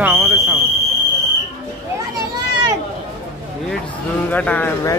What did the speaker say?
আমাদের সামনে। It's Durga time.